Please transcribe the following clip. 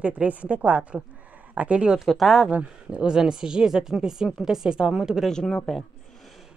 33, 34. Aquele outro que eu tava usando esses dias é 35, 36, tava muito grande no meu pé.